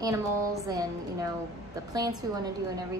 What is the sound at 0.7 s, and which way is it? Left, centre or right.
Speech, centre.